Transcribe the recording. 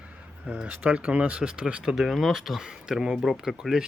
Сталька у нас С390, термообробка.